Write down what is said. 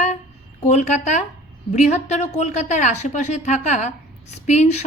কলকাতা, বৃহত্তর কলকাতার আশেপাশে থাকা স্পেন।